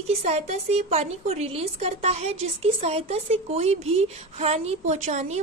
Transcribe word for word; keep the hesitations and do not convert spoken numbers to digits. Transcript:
की सहायता से ये पानी को रिलीज करता है, जिसकी सहायता से कोई भी हानि पहुंचाने।